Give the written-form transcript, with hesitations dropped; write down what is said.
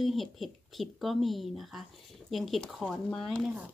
เห็ดผิดก็มีนะคะ อย่างเห็ดขอนไม้นะคะ